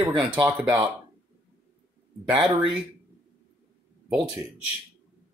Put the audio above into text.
We're going to talk about battery voltage.